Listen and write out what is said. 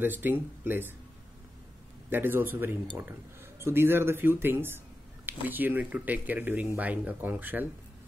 Resting place. That is also very important. So these are the few things which you need to take care during buying a conch shell.